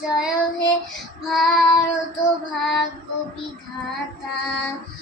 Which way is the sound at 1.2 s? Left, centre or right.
Centre.